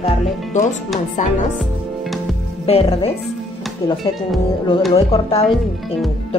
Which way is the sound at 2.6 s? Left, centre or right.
Left.